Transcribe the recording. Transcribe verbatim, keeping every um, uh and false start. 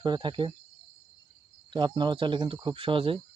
করে থাকে। তো আপনারাও চাইলে কিন্তু খুব সহজেই।